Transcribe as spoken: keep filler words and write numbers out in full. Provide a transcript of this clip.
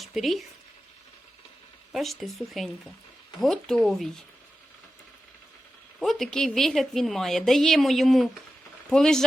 Пиріг, бачите, сухенько. Готовий. Ось такий вигляд він має. Даємо йому полежати.